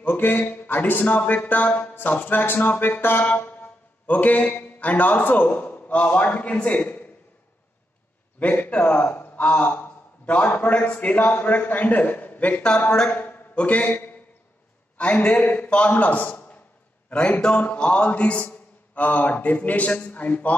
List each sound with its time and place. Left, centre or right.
0.0 s speech: left
4.1 s a man's voice: left
6.7 s a man's voice: left
8.4 s a man's voice: left
12.7 s a man's voice: centre
13.1 s a man's voice: left
17.1 s a man's voice: centre